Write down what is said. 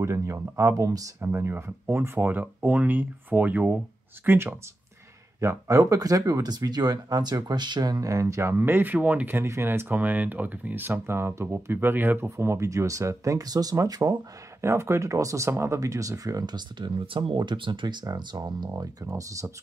Then here on albums, and then you have an own folder only for your screenshots. Yeah, I hope I could help you with this video and answer your question. And yeah, maybe if you want, you can leave me a nice comment or give me a thumbs up. That would be very helpful for more videos. Thank you so, so much for. And I've created also some other videos if you're interested in, with some more tips and tricks and so on. Or you can also subscribe.